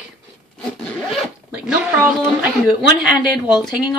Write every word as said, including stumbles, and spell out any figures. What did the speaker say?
Like, no problem. I can do it one-handed while it's hanging.